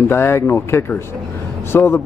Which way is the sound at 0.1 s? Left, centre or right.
Left.